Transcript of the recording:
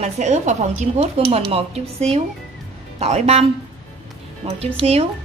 Mình sẽ ướp vào phần chim cút của mình một chút xíu tỏi băm, một chút xíu.